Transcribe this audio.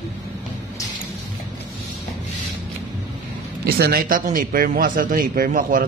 Isa na ita tong niper mo, asa tong niper mo, ako.